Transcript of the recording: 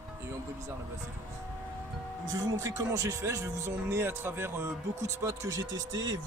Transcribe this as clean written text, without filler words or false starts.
Il y a eu un bruit bizarre là-bas, c'est tout. Donc, je vais vous montrer comment j'ai fait, je vais vous emmener à travers beaucoup de spots que j'ai testés et vous